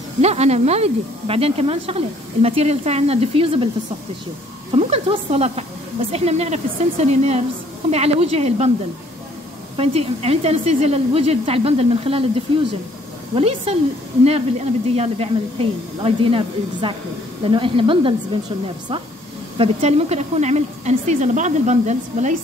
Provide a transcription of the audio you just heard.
لا، أنا ما بدي. بعدين كمان شغله، ال material تاعنا diffusible في ال soft tissue، فممكن توصلت، بس إحنا بنعرف ال sensory nerves هم على وجه ال bundle، فانت عملت anesthesia للوجه تاع ال bundle من خلال ال diffusion وليس ال nerve اللي أنا بدي اياه اللي بيعمل pain، ال ID nerve exactly، لأنه إحنا bundles بيمشوا ال nerve، صح؟ فبالتالي ممكن أكون عملت anesthesia لبعض ال bundles وليس.